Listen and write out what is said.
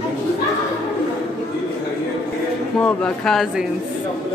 More of our cousins.